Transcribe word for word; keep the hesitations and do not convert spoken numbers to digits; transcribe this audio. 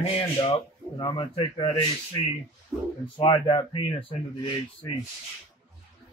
Hand up, and I'm gonna take that A C and slide that penis into the A C.